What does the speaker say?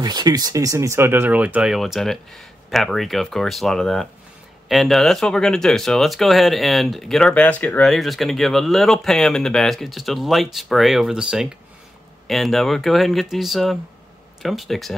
Barbecue seasoning, so it doesn't really tell you what's in it. Paprika, of course, a lot of that. And that's what we're going to do. So let's go ahead and get our basket ready. We're just going to give a little Pam in the basket, just a light spray over the sink. And we'll go ahead and get these drumsticks in.